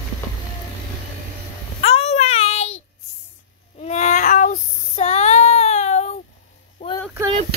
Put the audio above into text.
Alright. Now, so we're gonna